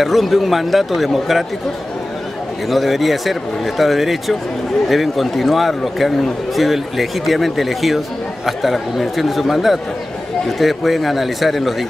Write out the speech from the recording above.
Interrumpe un mandato democrático, que no debería ser, porque en el Estado de Derecho deben continuar los que han sido legítimamente elegidos hasta la culminación de su mandato. Y ustedes pueden analizar en los